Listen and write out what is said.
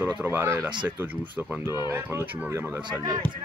Solo trovare l'assetto giusto quando ci muoviamo dal Saglietto.